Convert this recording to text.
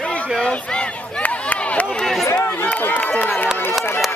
There you go. He focused in on them when he said that.